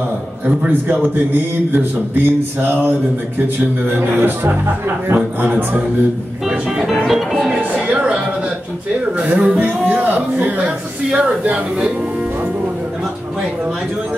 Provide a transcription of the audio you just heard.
Everybody's got what they need. There's some bean salad in the kitchen that I noticed went unattended. You can pull me a Sierra out of that container right there. Would be, yeah. That's a Sierra down to me. Wait, am I doing